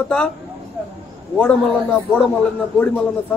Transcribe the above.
ఓడమల్లన్న, బోడమల్లన్న, బోడి మల్లన్న.